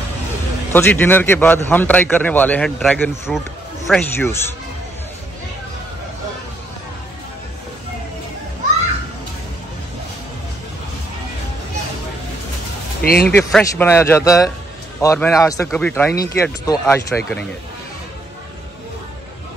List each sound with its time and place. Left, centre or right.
0.7 s a man's voice: centre
13.0 s speech: left
13.3 s a man's voice: centre